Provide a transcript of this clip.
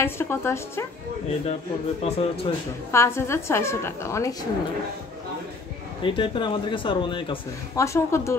প্রাইসটা কত আসছে? এটা পড়বে 5600। 5600 টাকা, অনেক সুন্দর। এই টাইপের আমাদের কাছে আরো অনেক আছে। অসংখ্য।